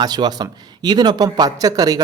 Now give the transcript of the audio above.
ആശ്വാസം. ഇതിനൊപ്പം പച്ചക്കറികൾ.